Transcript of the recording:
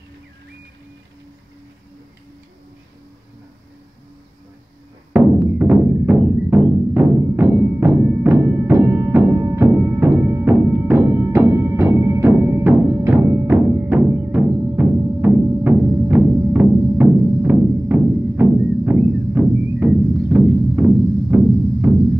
(no speech)